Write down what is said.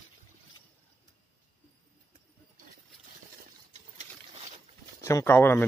Sông cầu là mình.